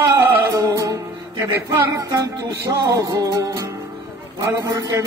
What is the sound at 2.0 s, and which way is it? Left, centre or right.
Music, right.